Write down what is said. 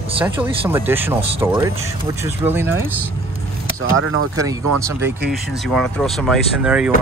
Essentially some additional storage, which is really nice. So I don't know, kind of you go on some vacations, you want to throw some ice in there, you